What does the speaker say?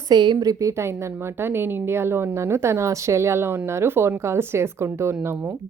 Same repeat అయిందనమాట. నేను ఇండియాలో ఉన్నాను, తను ఆస్ట్రేలియాలో ఉన్నారు. ఫోన్ కాల్స్ చేసుకుంటూ ఉన్నాము.